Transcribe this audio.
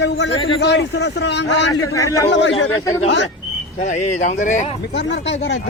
उघडला, तुम्ही गाडी सरळ सरळ अंगावर आणली, तुम्हाला कळलं पाहिजे. हा? चला, हे जाऊन दे रे. मी करणार काय करायचं?